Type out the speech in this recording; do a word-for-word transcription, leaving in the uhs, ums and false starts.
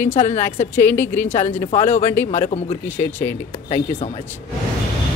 Green challenge accept చేయండి, green ఛాలెంజ్ని follow అవ్వండి, మరొక ముగ్గురికి షేర్ చేయండి. Thank you so much.